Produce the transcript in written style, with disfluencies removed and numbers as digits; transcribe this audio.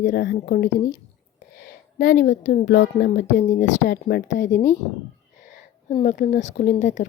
ಅಂದ್ಕೊಂಡಿದ್ದೀನಿ. ನಾನಿವತ್ತು ಬ್ಲಾಗ್ನ ಮಧ್ಯಾಹ್ನದಿಂದ ಸ್ಟಾರ್ಟ್ ಮಾಡ್ತಾಯಿದ್ದೀನಿ. ನನ್ನ ಮಕ್ಕಳನ್ನ ಸ್ಕೂಲಿಂದ.